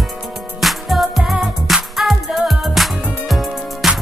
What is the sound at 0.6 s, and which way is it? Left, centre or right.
Music, centre.